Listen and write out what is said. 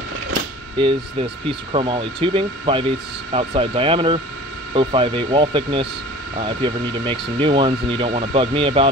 Is this piece of chromoly tubing, 5/8 outside diameter, 058 wall thickness. If you ever need to make some new ones and you don't want to bug me about